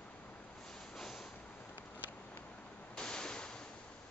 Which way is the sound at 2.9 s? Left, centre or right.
Centre.